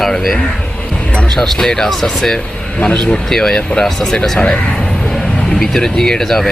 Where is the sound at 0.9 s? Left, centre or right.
Left.